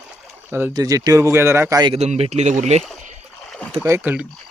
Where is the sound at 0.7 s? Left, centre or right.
Right.